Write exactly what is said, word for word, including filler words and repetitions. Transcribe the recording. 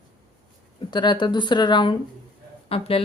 तर आता दुसरं राऊंड आपल्याला.